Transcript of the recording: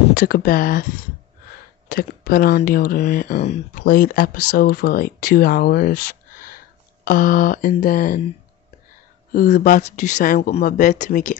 Took a bath, put on deodorant, played episode for like 2 hours. And then I was about to do something with my bed to make it